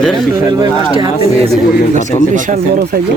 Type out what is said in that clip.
বিশাল বড় সাইজের।